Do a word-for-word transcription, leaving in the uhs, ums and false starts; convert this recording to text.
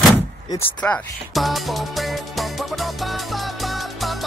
It's trash.